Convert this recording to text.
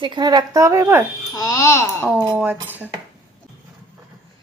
এখানে রাখতে হবে এবার? হ্যাঁ। ও আচ্ছা।